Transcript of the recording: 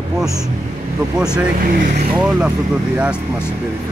Το πώς έχει όλο αυτό το διάστημα συμπεριφερθεί.